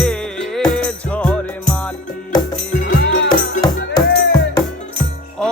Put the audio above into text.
ঝরে মাটিতে।